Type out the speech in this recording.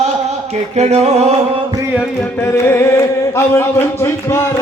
കേൾക്കണോ പ്രിയ കൂട്ടരെ, അവൾ കൊഞ്ചി.